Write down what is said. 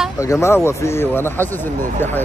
يا جماعة هو في إيه؟ وأنا حاسس ان في حاجة.